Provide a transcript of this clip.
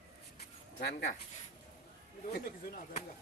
যান গা। এটা অন্য কিছু না, জানগা।